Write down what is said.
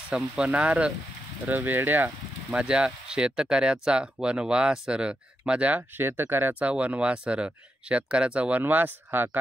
संपणार र वेड्या, माझ्या शेतकऱ्याचा वनवास र, माझ्या शेतकऱ्याचा वनवास र. शेतकऱ्याचा वनवास हा.